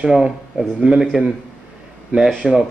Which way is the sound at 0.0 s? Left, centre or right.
Centre.